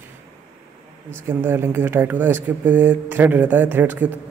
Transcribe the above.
इसके अंदर एलन की से टाइट होता है। इसके पे थ्रेड रहता है, थ्रेड के।